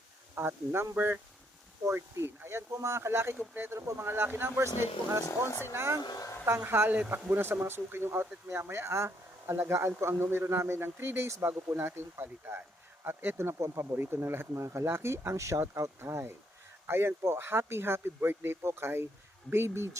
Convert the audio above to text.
At number 14. Ayan po mga kalaki, kompleto na po mga lucky numbers. Ngayon po alas 11 ng tanghali. Takbo na sa mga suki yung outlet maya-maya ah. Alagaan po ang numero namin ng 3 days bago po natin palitan. At ito na po ang paborito ng lahat mga kalaki, ang shout out time. Ayan po, happy happy birthday po kay Baby.